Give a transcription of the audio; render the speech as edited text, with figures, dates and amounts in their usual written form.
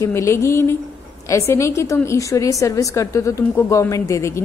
मिलेगी ही नहीं। ऐसे नहीं कि तुम ईश्वरीय सर्विस करते हो तो तुमको गवर्नमेंट दे देगी।